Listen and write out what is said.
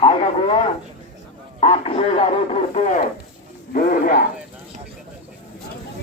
आहे का कोण? अक्षय गाडी फिरतो, दूर घ्या.